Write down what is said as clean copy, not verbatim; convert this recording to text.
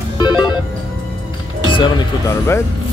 $72 bet.